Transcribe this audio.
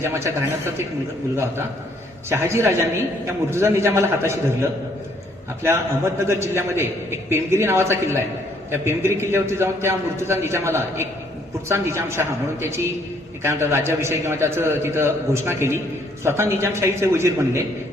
निजामाच्या घराण्याचाच एक मुलगा होता. शहाजी राजांनी या मुर्तुजा निजामाला हाताशी धरलं. आपल्या अहमदनगर जिल्ह्यामध्ये एक पेमगिरी नावाचा किल्ला आहे. त्या पेमगिरी किल्ल्यावरती जाऊन त्या मुर्तुजा निजामाला एक पुढचा निजामशहा म्हणून त्याची काय म्हणतात राज्याभिषेक किंवा त्याचं तिथं घोषणा केली. स्वतः निजामशाहीचे वजीर बनले.